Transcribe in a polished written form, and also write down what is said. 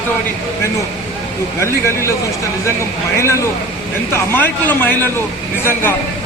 నేను గల్లీ గల్లీలో చూసిన నిజంగా మహిళలు ఎంత అమాయకుల మహిళలు నిజంగా.